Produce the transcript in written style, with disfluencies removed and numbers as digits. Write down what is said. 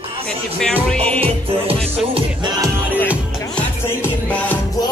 Katy Perry.